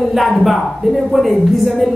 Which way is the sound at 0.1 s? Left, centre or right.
Centre.